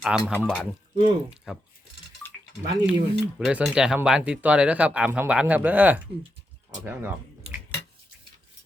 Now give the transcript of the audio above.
อามหำหวาน อืม ครับ หวานดีๆมัน ผู้ใดสนใจหำหวานติดต่อได้เด้อครับอามหำหวานครับเด้อ เอาแพงดอก